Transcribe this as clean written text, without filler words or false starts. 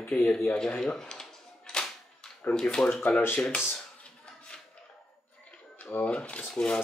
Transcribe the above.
ये दिया गया है 24 कलर शेड्स और इसको यहाँ।